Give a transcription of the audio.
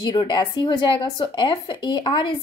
0 dash ही हो जाएगा। So FAR is